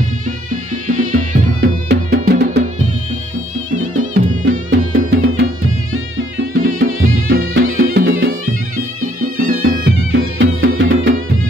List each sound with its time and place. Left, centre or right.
1.0 s music: right
4.3 s music: right
5.1 s music: right
9.2 s music: right
10.1 s music: right